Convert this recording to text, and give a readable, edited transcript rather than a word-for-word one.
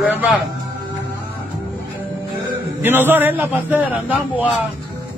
Dinosaure hela pasera ndambu wa.